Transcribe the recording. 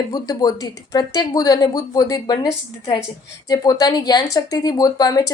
બુદ્ધ બોધિત. પ્રત્યેક બુદ્ધ અને બુદ્ધ બોધિત બંને સિદ્ધ થાય છે. જે પોતાની જ્ઞાનશક્તિથી બોધ પામે છે.